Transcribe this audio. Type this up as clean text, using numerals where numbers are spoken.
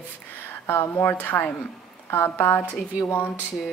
more time. But if you want to